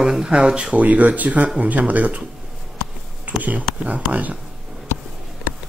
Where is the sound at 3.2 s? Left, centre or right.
Right.